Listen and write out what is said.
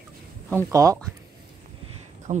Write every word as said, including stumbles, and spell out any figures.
Không có. Không.